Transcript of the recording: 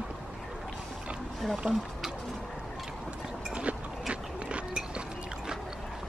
Sarapan.